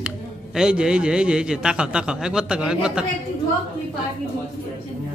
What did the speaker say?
এই যে এই যে এই যে এই যে, তাকাও তাকাও, একবার তাকাও, একবার তাকাও।